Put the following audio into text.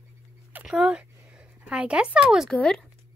I guess that was good.